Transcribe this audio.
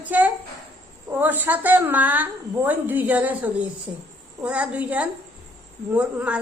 ওর সাথে মা বোন দুইজনে চলে এসছে, ওরা দুইজন।